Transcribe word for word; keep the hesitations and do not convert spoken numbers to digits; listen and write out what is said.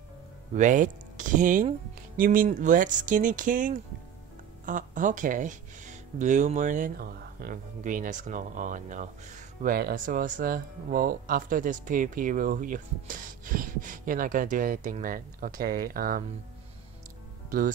Red King? You mean Red Skinny King? Uh, okay. Blue Merlin? Oh, green Escanor. Oh no. Red Estarossa? Well, after this P V P rule, you, you're not gonna do anything, man. Okay, um, Blue.